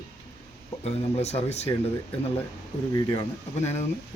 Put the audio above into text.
നമ്മൾ സർവീസ് ചെയ്യേണ്ടത് എന്നുള്ള ഒരു വീഡിയോ ആണ്. അപ്പോൾ ഞാനതൊന്ന്